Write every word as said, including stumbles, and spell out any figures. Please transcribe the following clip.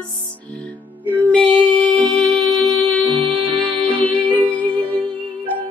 Me.